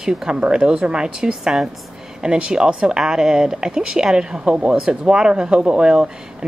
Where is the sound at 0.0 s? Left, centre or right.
Centre.